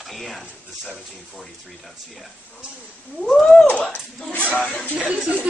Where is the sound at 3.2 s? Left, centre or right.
Centre.